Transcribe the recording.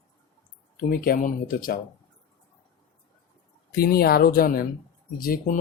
তুমি কেমন হতে চাও। তিনি আরও জানেন, যে কোনো।